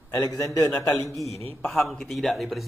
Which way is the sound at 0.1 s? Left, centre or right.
Left.